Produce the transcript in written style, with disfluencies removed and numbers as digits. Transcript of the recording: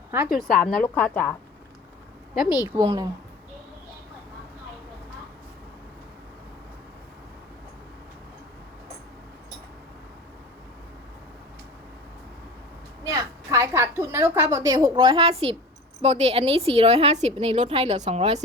5.3นะลูกค้าจ๋า แล้วมีอีกวงหนึ่ง เนี่ยขายขาดทุนนะลูกค้าบอกเด650บอกเดอันนี้450ในลดให้เหลือ200